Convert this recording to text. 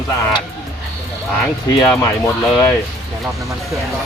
สะอาด หางเคลียร์ใหม่หมดเลย เดี๋ยวรอบน้ำมันเครื่อง